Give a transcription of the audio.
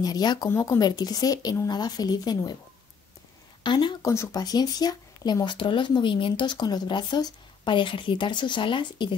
Enseñaría cómo convertirse en un hada feliz de nuevo. Ana, con su paciencia, le mostró los movimientos con los brazos para ejercitar sus alas y.